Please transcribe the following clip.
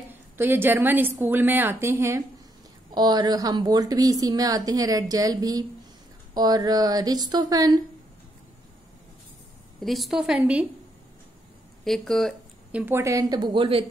तो ये German school में आते हैं और हमबोल्ट भी इसी में आते हैं, रेटजेल भी, और रिच्तोफेन भी एक इम्पोर्टेंट भूगोलवेत्ता।